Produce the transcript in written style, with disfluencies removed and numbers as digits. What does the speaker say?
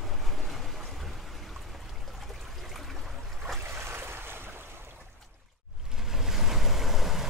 (no speech)